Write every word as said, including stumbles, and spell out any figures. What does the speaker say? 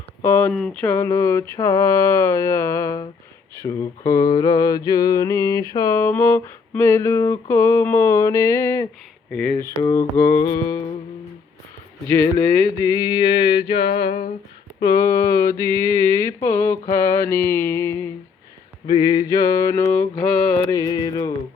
অঞ্চল ছায়া, সুখ রজনী সম মেলুক মনে, এসো গো জেলে দিয়ে যাও প্রদীপ খানি বিজন ঘরের।